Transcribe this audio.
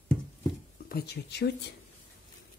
По чуть-чуть.